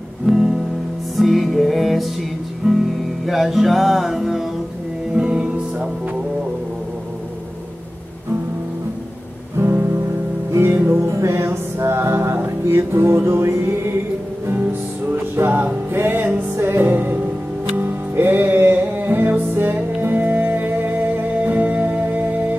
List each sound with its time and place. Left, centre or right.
0.3 s music: centre
5.1 s music: centre
9.6 s music: right
14.5 s music: right